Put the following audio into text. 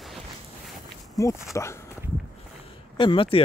Mutta en mä tiedä.